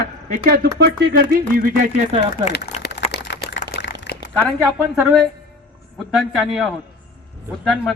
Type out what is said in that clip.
याच्या दुप्पटची गर्दी ही विजयाची असणार आहे, कारण की आपण सर्व बुद्धांचे अनुयायी आहोत. बुद्धांमध्ये.